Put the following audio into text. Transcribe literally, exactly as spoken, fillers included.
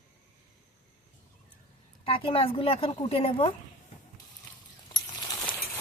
টাকি মাছগুলো এখন কুটে নেব।